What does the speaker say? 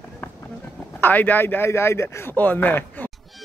Ajde, ajde, ajde, ajde. O ne.